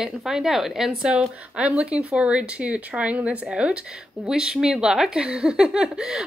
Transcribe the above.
And find out. And so I'm looking forward to trying this out. Wish me luck.